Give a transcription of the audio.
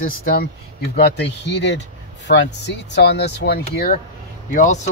System. You've got the heated front seats on this one here. You also